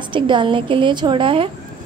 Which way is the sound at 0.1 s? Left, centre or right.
Centre.